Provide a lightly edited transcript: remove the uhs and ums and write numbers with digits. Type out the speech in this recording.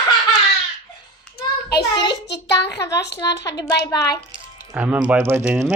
Eşilik ciddi arkadaşlar. Hadi bay bay. Hemen bay bay denilmez.